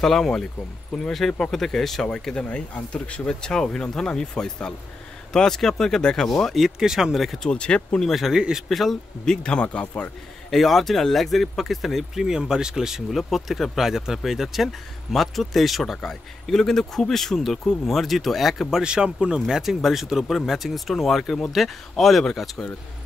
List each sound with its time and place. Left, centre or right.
0.0 s speech: centre
2.0 s speech: centre
6.6 s speech: centre
7.4 s speech: centre
8.0 s speech: centre
8.4 s speech: centre
8.6 s speech: centre
9.2 s speech: centre
10.5 s speech: centre
18.8 s speech: centre